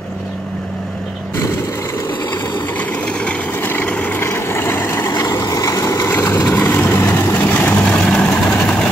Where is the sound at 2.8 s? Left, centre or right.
Centre.